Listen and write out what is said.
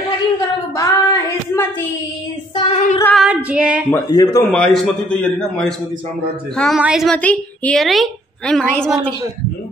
करोगे माहिष्मती साम्राज्य। ये बताओ माहिष्मती तो ये रही ना, माहिष्मती साम्राज्य। हाँ माहिष्मती ये रही, नहीं माहिष्मती।